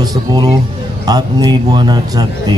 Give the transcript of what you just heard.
10 Agni Buana Cakti.